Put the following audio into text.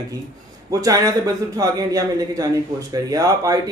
की, वो चाइना से बिजनेस उठा के इंडिया में लेके जाने की कोशिश करिए। आप IT.